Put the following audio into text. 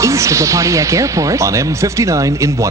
East of the Pontiac Airport. On M59 in